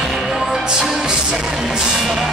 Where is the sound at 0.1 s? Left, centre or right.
Centre.